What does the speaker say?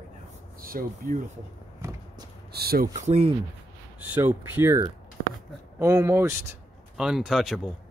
So beautiful, so clean, so pure, almost untouchable.